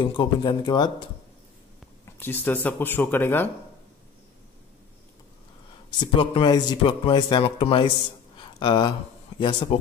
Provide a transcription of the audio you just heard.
Game को open करने के बाद जिस तरह से आपको शो करेगा, CPU optimize, GPU optimize, RAM optimize, यह सब।